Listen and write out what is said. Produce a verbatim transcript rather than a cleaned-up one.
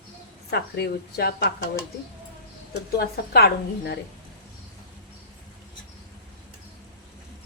साखरेच्या पाकावरती, तर तो असा काढून घेणार आहे.